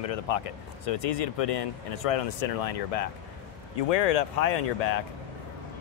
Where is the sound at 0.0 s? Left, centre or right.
Left.